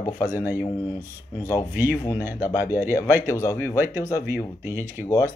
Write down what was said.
Fazendo aí uns ao vivo, né, da barbearia. Vai ter os ao vivo? Vai ter os ao vivo. Tem gente que gosta.